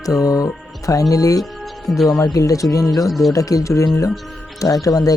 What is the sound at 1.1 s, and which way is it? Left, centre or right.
Speech, left.